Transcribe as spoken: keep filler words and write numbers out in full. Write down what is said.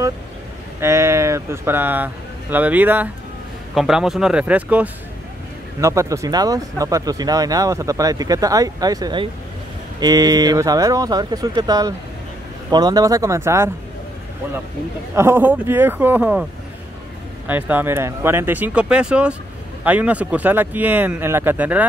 Eh, pues para la bebida compramos unos refrescos no patrocinados, no patrocinado ni nada. Vamos a tapar la etiqueta. Ay, ahí, ahí. Y pues a ver, vamos a ver, Jesús, qué tal. ¿Por dónde vas a comenzar? Por la punta. ¡Oh, viejo! Ahí está, miren, cuarenta y cinco pesos. Hay una sucursal aquí en, en la catedral.